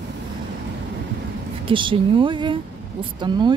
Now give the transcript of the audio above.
В Кишиневе установлен.